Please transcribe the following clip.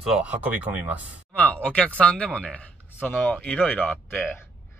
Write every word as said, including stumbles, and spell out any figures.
を運び込みます。まあ、お客さんでもね、その、いろいろあって、